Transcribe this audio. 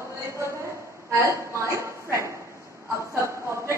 Auxiliary verb है, help my friend. अब सब ऑब्जेक्ट।